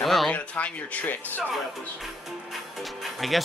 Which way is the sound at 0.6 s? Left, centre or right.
Left.